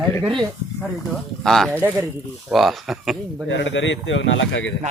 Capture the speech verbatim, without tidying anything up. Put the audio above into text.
ಎರಡು ಗರಿ ಸರ್ ಇದು. ಹಾ. ಎರಡೇ ಗರಿ ಇದೆ. ವಾ. ಎರಡು ಗರಿ ಇತ್ತು, ಇವಾಗ ನಾಲ್ಕಾಗಿದೆ.